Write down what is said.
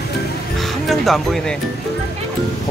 한 명도 안 보이네.